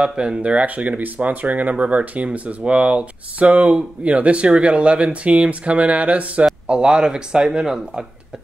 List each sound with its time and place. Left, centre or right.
0.0 s speech: centre